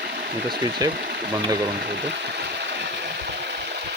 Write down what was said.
मी तर स्विच आहे बंद करून ठेवतो.